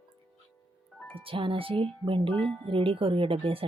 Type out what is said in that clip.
छान अशी भेंडी रेडी करूया डब्यासाठी.